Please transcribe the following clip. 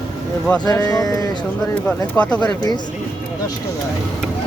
বছরে সুন্দরী বলে কত করে পিস? 10 টাকা।